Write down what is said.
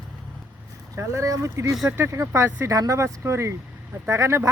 শালারে আমি 30,000 টাকা পাচ্ছি ধান্দাবাজ করি, আর টাকা না।